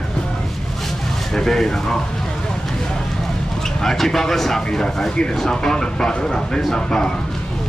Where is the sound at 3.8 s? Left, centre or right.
Centre.